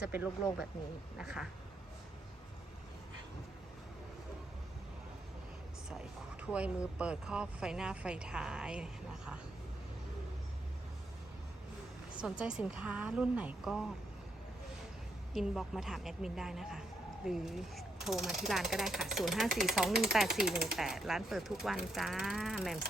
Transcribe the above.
จะเป็นโล่งๆแบบนี้นะคะ ใส่ถ้วยมือเปิดครอบไฟหน้าไฟท้ายนะคะ สนใจสินค้ารุ่นไหนก็ inbox มาถามแอดมินได้นะคะ หรือโทรมาที่ร้านก็ได้ค่ะ 054218418 ร้านเปิดทุกวันจ้าแหม่ม